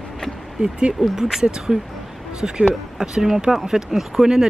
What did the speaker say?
Était au bout de cette rue. Sauf que absolument pas. En fait, on reconnaît notre